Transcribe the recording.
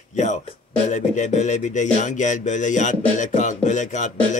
Yo, böyle bir de böyle bir de yan gel, böyle yat, böyle kalk, böyle kalk, böyle.